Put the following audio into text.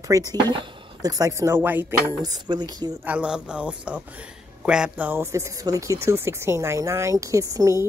Pretty. Looks like Snow White things. Really cute. I love those. So grab those. This is really cute too. $16.99. Kiss Me.